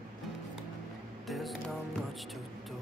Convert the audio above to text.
There's not much to do.